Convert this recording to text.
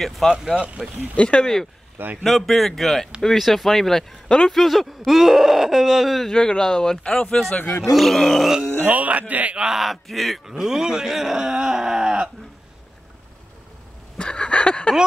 Get fucked up, but you. Yeah, Thank you. No beer gut. It'd be so funny. Be like, I don't feel so. Drink another one. I don't feel so good. Hold my dick. Ah, puke.